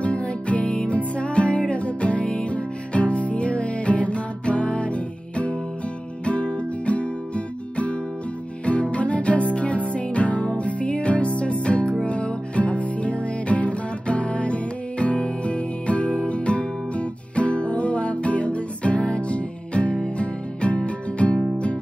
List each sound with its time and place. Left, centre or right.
0.0 s music: left